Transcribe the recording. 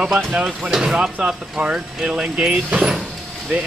Robot knows when it drops off the part, it'll engage the